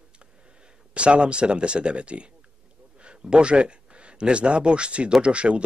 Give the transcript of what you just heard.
Psalam 79. Bože, neznabošci dođoše u